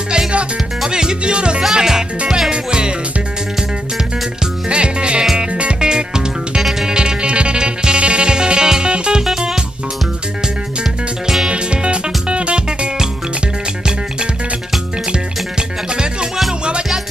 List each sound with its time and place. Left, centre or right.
0.8 s music: right
1.6 s music: centre
4.6 s music: right
5.8 s music: right
11.4 s music: right
15.5 s music: right